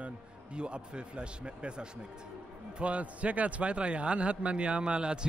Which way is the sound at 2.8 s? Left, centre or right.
Right.